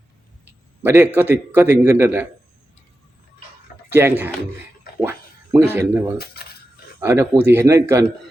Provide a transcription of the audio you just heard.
บัดนี้ก็สิเงินนั่นน่ะ แจ้งหาง ว้าย มึงเห็นนะวะ เอา เดี๋ยวกูสิเห็นนั่นก่อน